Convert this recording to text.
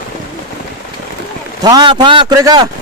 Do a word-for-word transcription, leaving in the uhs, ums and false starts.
Tha tha kreka.